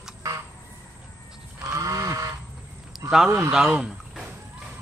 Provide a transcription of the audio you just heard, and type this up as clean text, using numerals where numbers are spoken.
দারুণ দারুণ।